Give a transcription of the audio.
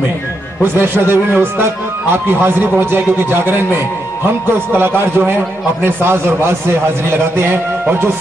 में, उस वैष्णो देवी में उस तक आपकी हाजिरी पहुंच जाए, क्योंकि जागरण में हम तो उस कलाकार जो हैं अपने साज और बाज से हाजिरी लगाते हैं और जो।